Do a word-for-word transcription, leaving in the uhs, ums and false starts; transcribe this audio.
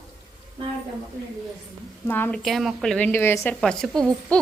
మామిడికాయ ముక్కలు వెండి వేశారు, పసుపు, ఉప్పు.